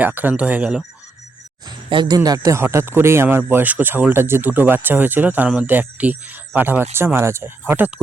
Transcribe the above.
আক্রান্ত হয়ে গেল। একদিন রাতে হঠাৎ করেই আমার বয়স্ক ছাগলটার যে দুটো বাচ্চা হয়েছিল তার মধ্যে একটি পাঠা বাচ্চা মারা যায় হঠাৎ।